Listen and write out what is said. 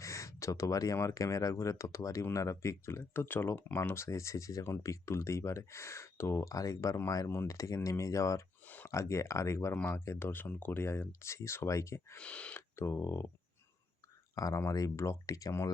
যতবারই আমার ক্যামেরা ঘুরে ততবারই ওনারা পিক তুলে। তো চলো, মানুষ এসেছে যখন পিক তুলতেই পারে। তো আরেকবার মায়ের মন্দির থেকে নেমে যাওয়ার আগে আরেকবার মাকে দর্শন করে যাচ্ছি সবাইকে। তো আর আমার এই ব্লগটি কেমন।